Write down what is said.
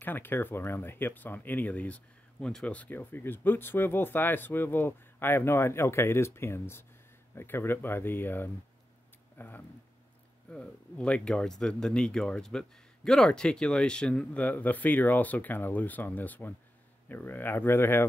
Kind of careful around the hips on any of these 1/12 scale figures. Boot swivel, thigh swivel. I have no idea. Okay, it is pins. Covered up by the leg guards, the knee guards. But good articulation. The feet are also kind of loose on this one. I'd rather have